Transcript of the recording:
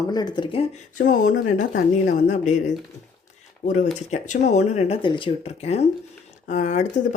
அவல் எடுத்திருக்கேன். சும்மா ஒன்று ரெண்டாக தண்ணியில் வந்து அப்படியே ஊற வச்சுருக்கேன். சும்மா ஒன்று ரெண்டாக தெளித்து விட்டுருக்கேன். அடுத்தது.